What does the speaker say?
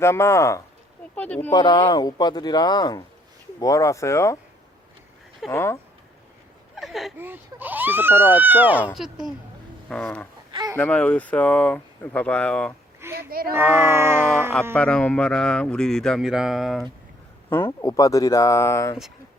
이담아, 오빠들 오빠랑 오빠들이랑 뭐 하러 왔어요? 어? 시습하러 왔죠? 좋다. 어. 나만 여기 있어. 봐봐요. 아, 아빠랑 엄마랑 우리 이담이랑, 어? 오빠들이랑.